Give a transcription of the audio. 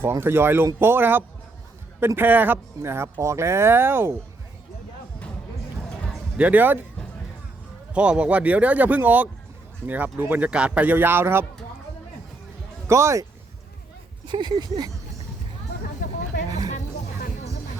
ของทยอยลงโป๊ะนะครับ เป็นแพครับนะครับ ออกแล้ว เดี๋ยวเดี๋ยว พ่อบอกว่าเดี๋ยวเดี๋ยวอย่าเพิ่งออกนี่ครับ ดูบรรยากาศไปยาวๆนะครับ ก้อย